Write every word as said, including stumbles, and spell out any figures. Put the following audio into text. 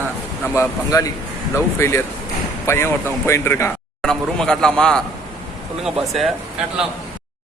நம்ம பங்காளி love failure பையன் ஒருத்தவன் போயிட்டு இருக்கான். நம்ம ரூமை காட்டலாமா? சொல்லுங்க பாஸே. காட்டலாம்.